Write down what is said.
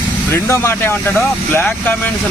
రెండో మాట ఏమంటాడో, బ్లాక్ కామెంట్స్.